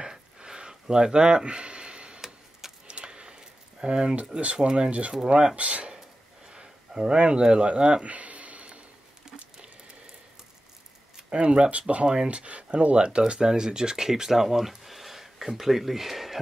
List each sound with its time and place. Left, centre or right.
0.0 s a sound: right
4.7 s speech: right
5.6 s speech: right
6.5 s speech: right
8.0 s a sound: right
11.2 s speech: right
12.3 s speech: right
12.9 s speech: right; by 14.9 s centre
14.9 s a sound: centre